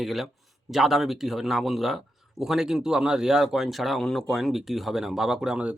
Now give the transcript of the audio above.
গেলাম, যা দামে বিক্রি হবে না বন্ধুরা, ওখানে কিন্তু আপনার রেয়ার কয়েন ছাড়া অন্য কয়েন বিক্রি হবে না। বারবার করে আপনাদের।